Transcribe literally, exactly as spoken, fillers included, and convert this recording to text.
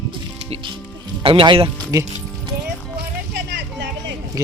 अगं मी आहे, जा घे.